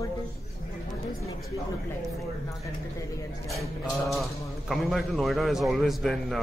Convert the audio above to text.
What does next week look like for you now that the Delhi NCR open is starting tomorrow? Coming back to Noida has always been